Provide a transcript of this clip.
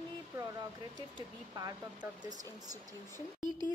Prerogative to be part of this institution. T.